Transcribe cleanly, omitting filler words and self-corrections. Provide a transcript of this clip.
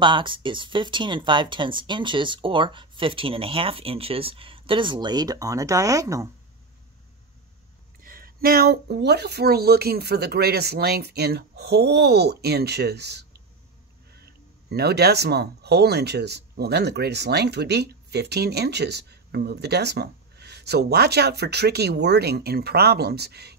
Box is 15 5/10 inches or 15 1/2 inches that is laid on a diagonal. Now, what if we're looking for the greatest length in whole inches? No decimal, whole inches. Well, then the greatest length would be 15 inches. Remove the decimal. So watch out for tricky wording in problems.